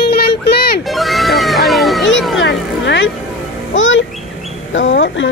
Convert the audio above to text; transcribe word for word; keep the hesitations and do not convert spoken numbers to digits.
Teman-teman, truk oleng ini teman-teman untuk.